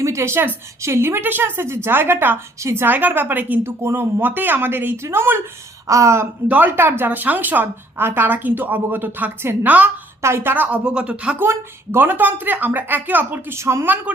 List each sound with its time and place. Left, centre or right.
0.0 s a woman's voice: right
2.6 s a woman's voice: right
2.8 s a woman's voice: right
6.5 s a woman's voice: right
10.2 s a woman's voice: right
10.5 s a woman's voice: right
10.8 s speech: centre
11.3 s a woman's voice: right
13.5 s a woman's voice: right
13.8 s a woman's voice: right